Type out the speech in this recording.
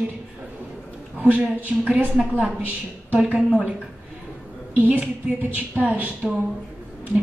Хуже, чем крест на кладбище, только нолик. И если ты это читаешь, то.